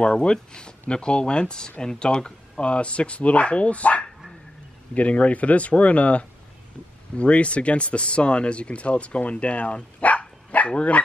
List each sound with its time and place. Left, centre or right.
0.0 s speech: centre